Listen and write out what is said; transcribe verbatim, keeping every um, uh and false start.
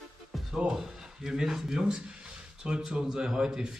So, liebe Mädels, liebe Jungs, zurück zu unserer heute.